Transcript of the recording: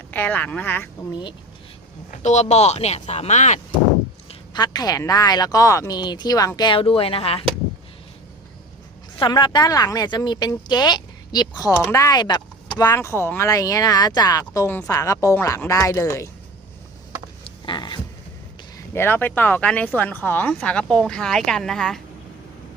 แอร์หลังนะคะ ตรงนี้ ตัวเบาะเนี่ยสามารถ พักแขนได้แล้วก็มีที่วางแก้วด้วยนะคะ สำหรับด้านหลังเนี่ยจะมีเป็นเก๊ะหยิบของได้แบบวางของอะไรอย่างเงี้ยนะคะ จากตรงฝากระโปรงหลังได้เลย เดี๋ยวเราไปต่อกันในส่วนของฝากระโปรงท้ายกันนะคะ